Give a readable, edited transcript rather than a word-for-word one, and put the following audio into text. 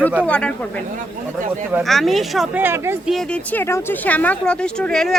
দ্রুত অর্ডার করবেন। অর্ডার করতে পারবেন। আমি শপের অ্যাড্রেস দিয়ে দিচ্ছি, এটা হচ্ছে শ্যামা cloth store, railway.